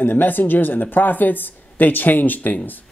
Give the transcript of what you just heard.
And the messengers and the prophets, they changed things.